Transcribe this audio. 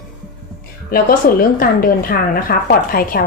แล้วก็ส่วนเรื่องการเดินทางนะคะ ปลอดภัยแคล้ว